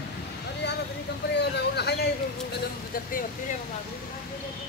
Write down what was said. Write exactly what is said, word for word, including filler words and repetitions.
अरे यार अपनी कंपनी का नहीं नहीं। जत्ती होती है।